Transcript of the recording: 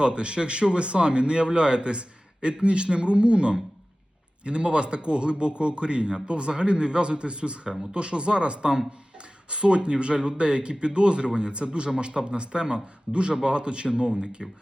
Що якщо ви самі не являєтесь етнічним румуном і нема у вас такого глибокого коріння, то взагалі не вв'язуйтесь в цю схему. То, що зараз там сотні вже людей, які підозрювані, це дуже масштабна схема, дуже багато чиновників.